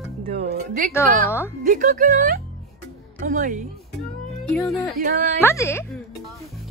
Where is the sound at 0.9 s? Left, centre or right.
Centre.